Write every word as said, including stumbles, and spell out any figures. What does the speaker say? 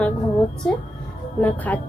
ঘুমোচ্ছে না খাচ্ছে।